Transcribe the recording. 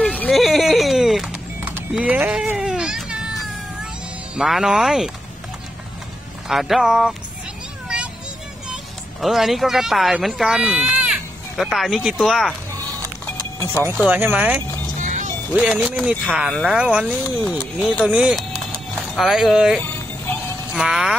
นี่ เย้ หมาน้อย อ่ะ dog เอออันนี้ก็กระต่ายเหมือนกัน กระต่ายมีกี่ตัว สองตัวใช่ไหม อุ้ยอันนี้ไม่มีฐานแล้วอันนี้นี่ตรงนี้ อะไรเอ่ย หมา